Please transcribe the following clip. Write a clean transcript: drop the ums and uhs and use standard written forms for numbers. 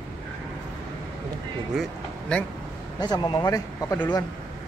Udah, buru. Neng, Neng sama mama deh, papa duluan.